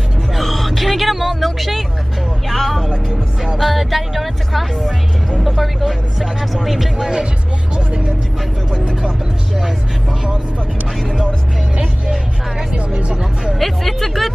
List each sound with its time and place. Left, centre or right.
0.4 s a sound: centre
2.5 s vehicle: centre
2.9 s music: right
3.5 s speech: centre
7.0 s speech: right
7.7 s speech: right
13.6 s speech: centre